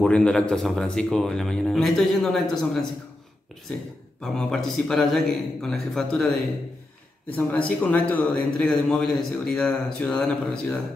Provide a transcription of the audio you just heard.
Ocurriendo el acto de San Francisco en la mañana de hoy? Me estoy yendo a un acto a San Francisco. Sí, vamos a participar allá con la jefatura de San Francisco, un acto de entrega de móviles de seguridad ciudadana para la ciudad.